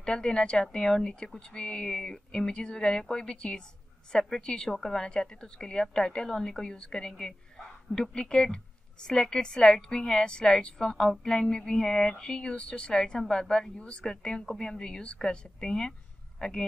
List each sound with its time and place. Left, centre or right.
0.0 s a woman's voice: centre